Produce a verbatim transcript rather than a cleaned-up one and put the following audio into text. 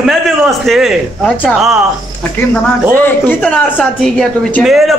मैदे वास्ते। अच्छा। हां। हकीम दा नाम। और कितना अरसा थी गया तू विच? मेरा।